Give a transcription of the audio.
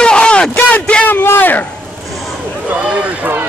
You are a goddamn liar!